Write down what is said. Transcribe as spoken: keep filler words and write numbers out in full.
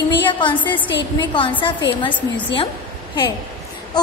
में या कौन से स्टेट में कौन सा फेमस म्यूजियम है।